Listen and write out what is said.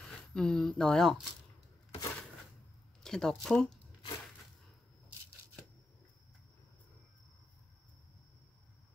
넣어요. 이렇게 넣고.